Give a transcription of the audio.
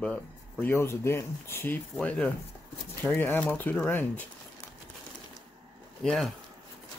But Ryozo Denton, cheap way to carry your ammo to the range. Yeah.